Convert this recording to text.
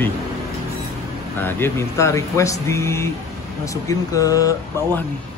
Nah, dia minta request dimasukin ke bawah nih.